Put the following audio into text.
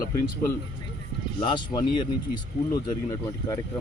Principal last 1 year నుంచి ఈ స్కూల్లో జరిగినటువంటి కార్యక్రమం.